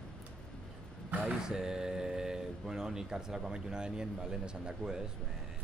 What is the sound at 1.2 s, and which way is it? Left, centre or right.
Speech, centre.